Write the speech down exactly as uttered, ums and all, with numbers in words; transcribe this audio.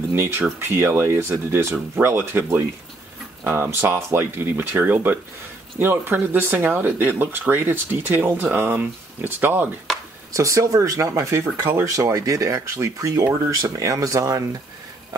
The nature of P L A is that it is a relatively um, soft, light-duty material, but you know, it printed this thing out. It, it looks great. It's detailed. Um, it's dog. So silver is not my favorite color, so I did actually pre-order some Amazon